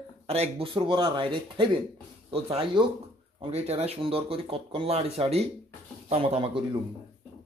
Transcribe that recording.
আর এক বছর বড় রাইরে খাইবেন। তো যাই হোক, আমরা এটা না সুন্দর করে কতক্ষণ লাড়ি সাড়ি তামা তামা করি লুম।